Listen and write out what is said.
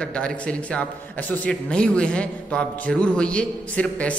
तक direct selling से आप एसोसिएट नहीं हुए हैं तो आप जरूर होइए। सिर्फ पैसे।